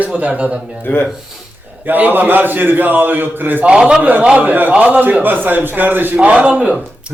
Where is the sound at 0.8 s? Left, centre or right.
Left.